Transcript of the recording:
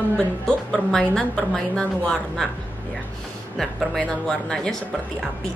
Membentuk permainan-permainan warna ya. Nah, permainan warnanya seperti api.